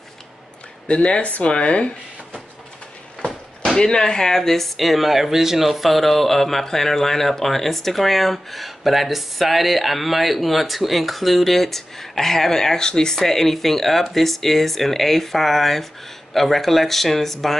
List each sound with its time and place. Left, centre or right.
0.8 s speech: left
3.7 s speech: centre